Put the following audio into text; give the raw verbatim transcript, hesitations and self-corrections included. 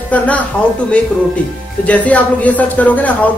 करना how to make रोटी। तो जैसे ही आप लोग ये सर्च करोगे ना हाउ.